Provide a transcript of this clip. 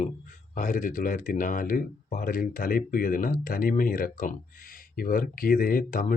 1904. பாடலின் தலைப்பு எதுனா தனிமை இரக்கம். இவர் கீதையை தமிழ்.